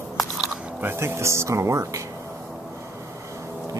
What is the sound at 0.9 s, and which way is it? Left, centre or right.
Speech, right.